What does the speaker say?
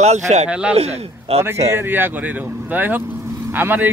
লাল শাক। হ্যাঁ, লাল শাক। অনেকে ইয়া করে এরকম। যাই হোক, আমার এই।